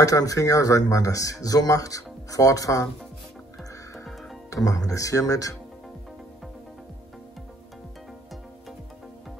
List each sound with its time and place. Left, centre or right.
0.0 s speech: left
4.6 s speech: left